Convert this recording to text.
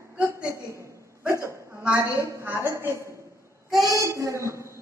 गुप्त जी है। बच्चों, हमारे भारत देश में कई धर्म।